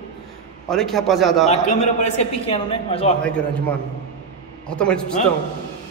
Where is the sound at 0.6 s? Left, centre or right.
Centre.